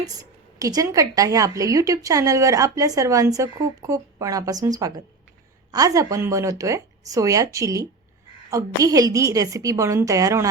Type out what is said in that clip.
Kitchen कट्टा हे आपल्या यूट्यूब चॅनलवर आपल्या सर्वांचं खूप खूप मनापासून स्वागत. आज आपण बनवतोय सोया चिली. अगदी हेल्दी रेसिपी बनवून तयार होणार.